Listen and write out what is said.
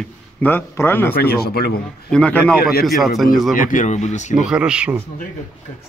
Да? Правильно я сказал? Ну, конечно, по-любому. И на канал подписаться не забудь. Я первый буду скидывать. Ну хорошо. Смотри, как.